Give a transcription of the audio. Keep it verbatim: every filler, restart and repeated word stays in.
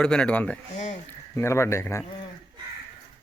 పడిపోయినట్టుగా ఉంది, నిలబడ్డా ఇక్కడ.